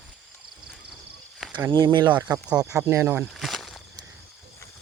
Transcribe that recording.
การนี้ไม่รอดครับคอพับแน่นอน